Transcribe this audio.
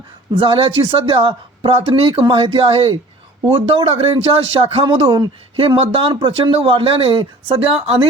झाल्याची सध्या प्राथमिक माहिती आहे. उद्धव ठाकरेंच्या शाखामधून हे मतदान प्रचंड वाढल्याने सध्या अनिल.